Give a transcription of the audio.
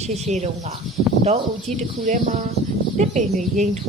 ရှေးရှေးတုန်းကတောအုပ်ကြီးတစ်ခုထဲမှာသစ်ပင်တွေယိမ်းထိုး။